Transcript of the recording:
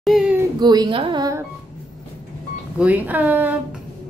Going up. Going up.